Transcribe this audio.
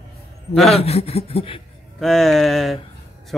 Dạ.